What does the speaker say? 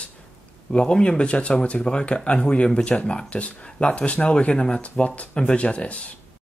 Waarom je een budget zou moeten gebruiken en hoe je een budget maakt. Dus laten we snel beginnen met wat een budget is.